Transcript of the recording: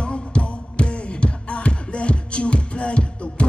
On me, I let you play the.